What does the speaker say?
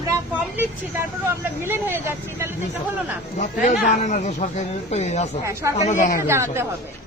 আমরা কম নিচ্ছি, তারপরেও আমরা ভিলেন হয়ে যাচ্ছি, তাহলে তো এটা হলো না, তাই না? জানে না যে সরকারি রেটটা এই আছে। হ্যাঁ, সরকারি রেটটা জানাতে হবে।